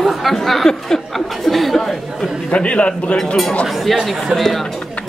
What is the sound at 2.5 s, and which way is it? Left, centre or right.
Speech, left.